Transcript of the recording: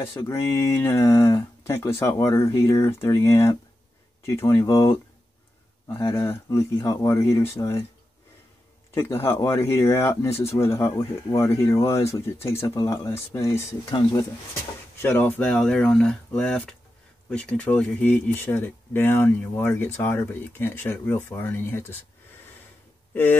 Isogreen tankless hot water heater, 30 amp, 220 volt. I had a leaky hot water heater, so I took the hot water heater out, and this is where the hot water heater was, which it takes up a lot less space. It comes with a shut-off valve there on the left, which controls your heat. You shut it down and your water gets hotter, but you can't shut it real far, and then you have to